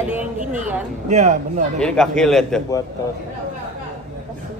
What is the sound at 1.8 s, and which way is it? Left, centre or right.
A man's voice, centre.